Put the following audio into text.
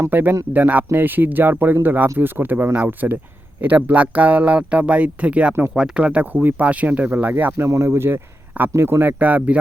পাইবেন। দেন আপনি শীত যাওয়ার পরে কিন্তু রাফ ইউজ করতে পারবেন আউটসাইডে। এটা ব্ল্যাক কালারটা বাই থেকে আপনার হোয়াইট কালারটা খুবই পার্সিয়ান টাইপের লাগে। আপনার মনে হবে যে আপনি কোনো একটা বিরাট।